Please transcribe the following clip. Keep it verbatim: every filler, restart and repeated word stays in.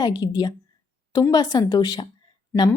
ಆಗಿದ್ಯಾ, ತುಂಬ ಸಂತೋಷ. ನಮ್ಮ.